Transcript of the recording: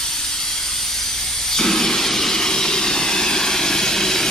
(no speech)